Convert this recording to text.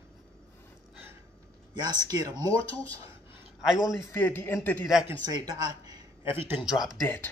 Y'all scared of mortals? I only fear the entity that can say die. Everything drop dead.